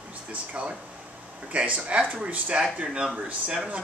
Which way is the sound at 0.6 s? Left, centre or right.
Right.